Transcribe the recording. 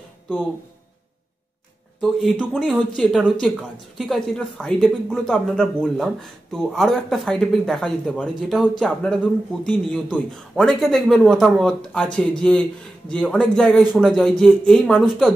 তো তো এইটুকুনি হচ্ছে এটার হচ্ছে কাজ, ঠিক আছে। এটা সাইড এফেক্টগুলো তো আপনারা বললাম। তো আরও একটা সাইড এফেক্ট দেখা যেতে পারে, যেটা হচ্ছে আপনারা ধরুন প্রতিনিয়তই অনেকে দেখবেন মতামত আছে যে অনেক জায়গায় শোনা যায় যে এই মানুষটা